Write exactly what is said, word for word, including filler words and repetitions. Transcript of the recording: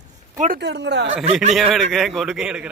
கொடுக்க எடுங்கடா. வீடியோ எடுக்கிறேன், கொடுக்கையும் எடுக்கிறேன்.